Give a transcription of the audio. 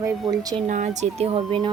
সবাই বলছে না যেতে হবে না।